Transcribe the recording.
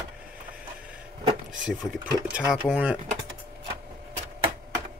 Let's see if we could put the top on it.